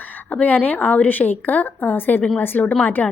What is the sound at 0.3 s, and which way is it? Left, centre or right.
A woman's voice, left.